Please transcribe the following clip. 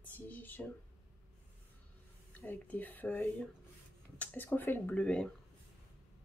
Tige avec des feuilles. Est-ce qu'on fait le bleuet?